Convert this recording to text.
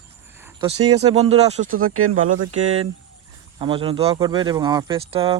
তো ঠিক আছে বন্ধুরা, সুস্থ থাকেন, ভালো থাকেন, আমার জন্য দোয়া করবেন এবং আমার পেজটা।